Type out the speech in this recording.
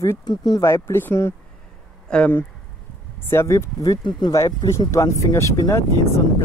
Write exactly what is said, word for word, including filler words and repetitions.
Wütenden weiblichen, ähm, sehr wütenden weiblichen Dornfingerspinne, die in so einem